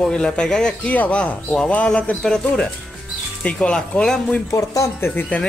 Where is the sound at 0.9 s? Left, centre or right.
Left.